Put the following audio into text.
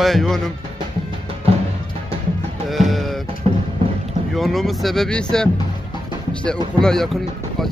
Bayağı yoğunum. Yoğunluğumun sebebi ise işte okullar yakın.